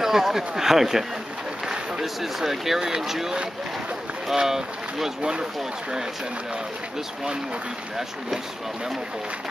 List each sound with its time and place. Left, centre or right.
0.0 s speech: centre
2.4 s speech: centre
4.4 s speech: centre
5.2 s speech: right